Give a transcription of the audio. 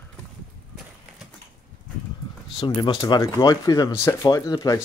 Somebody must have had a gripe with them and set fire to the place.